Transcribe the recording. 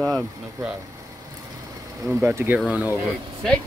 Time. No problem. I'm about to get run over. Hey, take